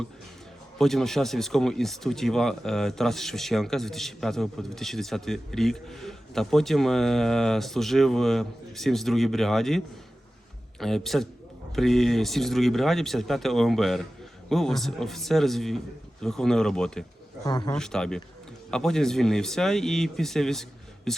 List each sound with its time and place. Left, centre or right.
0.8 s speech: centre
17.4 s a man's voice: centre
17.7 s speech: centre